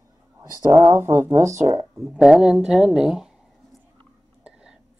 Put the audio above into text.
We start off with Mr. Benintendi.